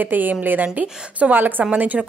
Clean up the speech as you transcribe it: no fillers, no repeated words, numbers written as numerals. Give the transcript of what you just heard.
అయితే ఏం లేదండి. సో వాళ్ళకి సంబంధించిన